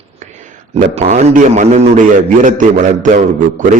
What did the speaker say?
இந்த பாண்டிய மன்னனுடைய வீரத்தை வளர்த்து அவருக்கு குறை.